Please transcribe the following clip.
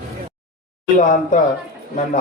ಇಲ್ಲ ಅಂತ ನನ್ನ.